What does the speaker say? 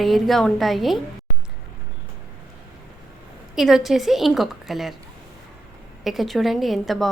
రేర్గా ఉంటాయి. ఇది వచ్చేసి ఇంకొక కలర్. ఇక చూడండి ఎంత.